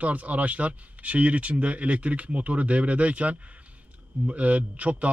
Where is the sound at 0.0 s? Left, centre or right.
Right.